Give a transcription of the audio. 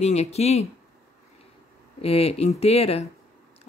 Aqui, inteira.